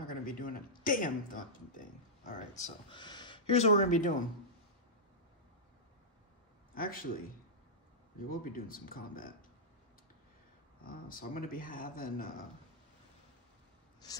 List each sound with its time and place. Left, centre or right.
0.0 s a sound: left
6.7 s a man's voice: left
8.3 s speech: left
10.8 s speech: left